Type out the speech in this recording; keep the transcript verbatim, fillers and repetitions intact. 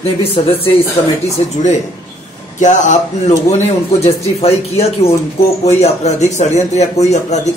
जितने भी सदस्य इस कमेटी से जुड़े हैं, क्या आप लोगों ने उनको जस्टिफाई किया कि उनको कोई आपराधिक षड्यंत्र या कोई आपराधिक?